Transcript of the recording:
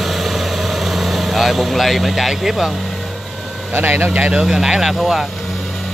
Rồi bùn lầy mà chạy khiếp không? Ở này nó chạy được, hồi nãy là thua.